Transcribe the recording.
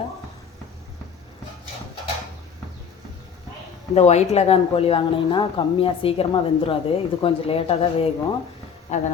இந்த ஒயிட் லகான் கோழி வாங்கினீங்கன்னா கம்மியாக சீக்கிரமாக வெந்துடும் அது. இது கொஞ்சம் லேட்டாக தான் வேகும். அதனால்.